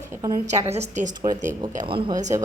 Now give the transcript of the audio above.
এখন আমি চাটা জাস্ট টেস্ট করে দেখবো কেমন হয়েছে।